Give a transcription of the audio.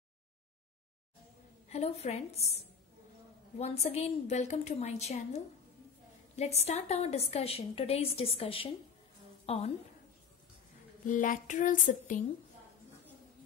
Hello friends, once again welcome to my channel. Let's start our discussion, today's discussion on lateral shifting.